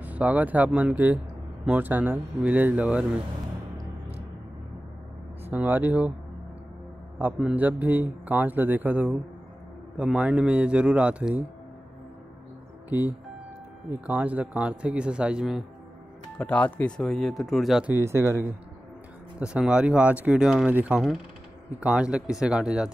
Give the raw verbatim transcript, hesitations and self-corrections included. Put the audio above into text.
स्वागत है आप मन के मोर channel village lover में। संगवारी हो, आप मन जब भी कांच ला देखत हो तो माइंड में ये जरूर आत होही कि ये कांच ला काटथे किसे साइज में, कटात कैसे होही, ये तो टूट जात होही ऐसे करके। तो संगवारी हो, आज की वीडियो में मैं दिखाहूँ कि कांच ला कैसे काटे जाथे।